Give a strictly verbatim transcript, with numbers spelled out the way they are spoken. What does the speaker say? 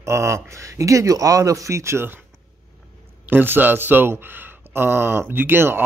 Uh, it give you all the features inside. So uh, you get.